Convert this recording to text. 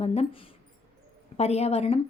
బంధం, పర్యావరణం.